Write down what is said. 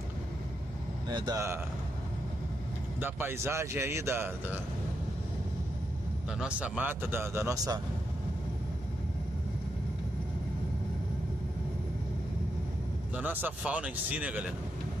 Né, da paisagem aí, da nossa mata, da nossa fauna em si, né, galera?